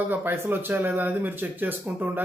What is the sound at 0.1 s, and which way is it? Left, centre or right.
Speech, right.